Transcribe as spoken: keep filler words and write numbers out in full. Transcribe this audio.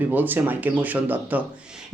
বলছে মাইকেল মধুসূদন দত্ত।